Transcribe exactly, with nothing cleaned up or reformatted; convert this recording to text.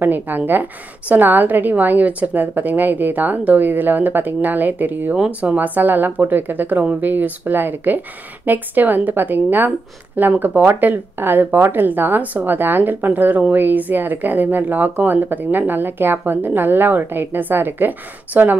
பண்ணிட்டாங்க. ஸோ நான் ஆல்ரெடி வாங்கி வச்சுருந்தது பார்த்திங்கன்னா இதே தான். தோ இதில் வந்து பார்த்திங்கனாலே தெரியும். ஸோ மசாலாலாம் போட்டு வைக்கிறதுக்கு ரொம்பவே யூஸ்ஃபுல்லாக இருக்குது. நெக்ஸ்ட்டு வந்து பார்த்திங்கன்னா நமக்கு பாட்டில், அது பாட்டில் தான். ஸோ அதை ஹேண்டில் பண்ணுறது ரொம்ப ஈஸியாக இருக்குது. அதேமாதிரி லாக்கும் வந்து பார்த்திங்கன்னா நல்லா கேப் வந்து நல்லா ஒரு டைட்னஸாக இருக்குது. ஸோ நம்ம